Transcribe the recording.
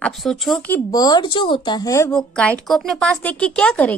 आप सोचो कि बर्ड जो होता है वो काइट को अपने पास देख के क्या करेगा?